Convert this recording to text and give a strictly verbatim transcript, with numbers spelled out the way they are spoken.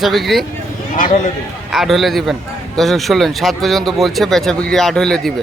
বেচা বিক্রি আট হলে দিবেন। আট হলে দিবেন। দর্শক শুনলেন, সাত পর্যন্ত বলছে, বেচা বিক্রি আট হলে দিবে।